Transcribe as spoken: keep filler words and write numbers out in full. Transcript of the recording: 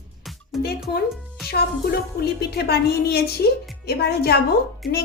দেখুন, সবগুলো পুলি পিঠে বানিয়ে নিয়েছি। এবারে যাব।